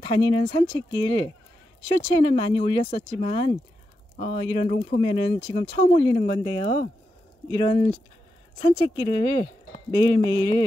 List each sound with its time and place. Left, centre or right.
0.0 s speech: centre